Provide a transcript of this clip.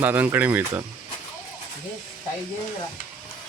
दादांकडे मिळतात. घे, काही घे जरा.